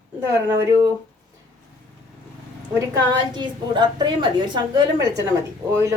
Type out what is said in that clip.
എന്താ പറയുക, ഒരു കാൽ ടീസ്പൂൺ അത്രയും മതി. ഒരു ശകലം വെളിച്ചെണ്ണ മതി. ഓയിൽ.